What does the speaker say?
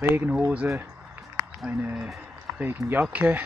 Regenhose, eine Regenjacke.